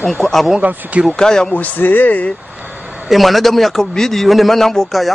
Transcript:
Onko apvo ngamfikiri ukaya mbose, e mwanadamu yakabidi, yonde mana mbo ukaya.